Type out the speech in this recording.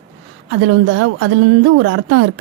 அதில் வந்து ஒரு அர்த்தம் இருக்குது.